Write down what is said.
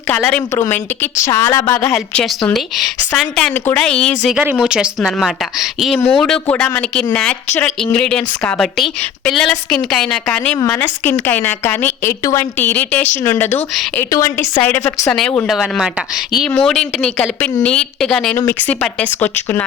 Colour ఇంప్రూవ్మెంట్కి చాలా బాగా help చేస్తుంది. సన్ ట్యాన్ కూడా ఈజీగా రిమూవ్ చేస్తుంది అనమాట. ఈ మూడు కూడా మనకి న్యాచురల్ ఇంగ్రీడియంట్స్ కాబట్టి పిల్లల స్కిన్కైనా కానీ మన స్కిన్కైనా కానీ ఎటువంటి ఇరిటేషన్ ఉండదు, ఎటువంటి సైడ్ ఎఫెక్ట్స్ అనేవి ఉండవు అనమాట. ఈ మూడింటిని కలిపి నీట్గా నేను మిక్సీ పట్టేసుకొచ్చుకున్నాను.